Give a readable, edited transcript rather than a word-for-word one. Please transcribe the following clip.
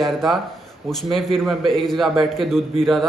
शहर था, उसमें फिर मैं एक जगह बैठ के दूध पी रहा था।